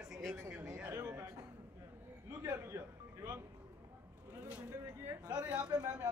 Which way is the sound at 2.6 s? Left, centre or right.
Right.